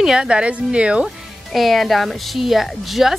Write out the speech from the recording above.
That is new, and she just